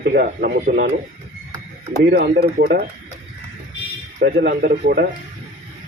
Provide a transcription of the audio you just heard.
గట్టిగా నమ్ముతున్నాను. మీరు అందరూ కూడా, ప్రజలందరూ కూడా.